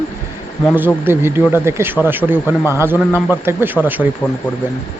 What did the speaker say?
মনোযোগ দিয়ে ভিডিওটা দেখে সরাসরি ওখানে মাহাজনের নাম্বার থাকবে, সরাসরি ফোন করবেন।